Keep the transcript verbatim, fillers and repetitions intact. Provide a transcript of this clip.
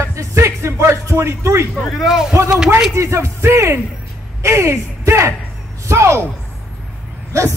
Chapter six and verse twenty-three. Bring it out. For the wages of sin is death. So, let's